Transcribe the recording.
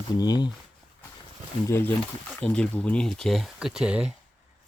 부분이 연질 부분이 이렇게 끝에.